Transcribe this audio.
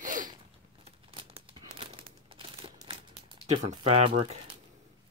Different fabric.